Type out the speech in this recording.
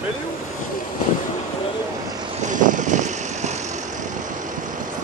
Mais elle est où?